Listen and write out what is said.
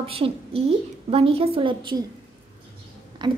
Option இ வணிக சுழற்சி.